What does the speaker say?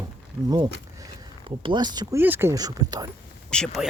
Ну, по пластику є, звісно, питання. Ще по.